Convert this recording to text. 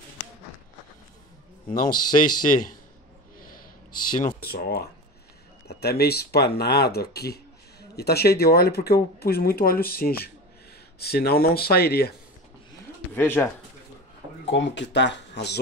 Não sei se não... Pessoal, ó, tá até meio espanado aqui. E tá cheio de óleo porque eu pus muito óleo cinza. Senão não sairia. Veja como que tá a zona.